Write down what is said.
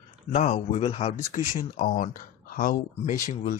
Now we will have discussion on how meshing will